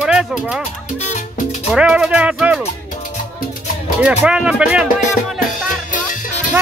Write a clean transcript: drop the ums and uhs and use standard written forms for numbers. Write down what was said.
Por eso, ¿va? Por eso los deja solos. Y después andan peleando.